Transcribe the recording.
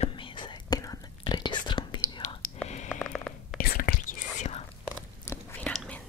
Un mese che non registro un video e sono carichissima. Finalmente.